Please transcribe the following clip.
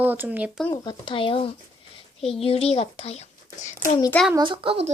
좀 예쁜 것 같아요. 되게 유리 같아요. 그럼 이제 한번 섞어보도록.